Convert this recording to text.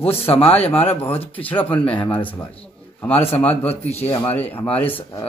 वो समाज हमारा बहुत पिछड़ापन में है। हमारा समाज बहुत पीछे है। हमारे।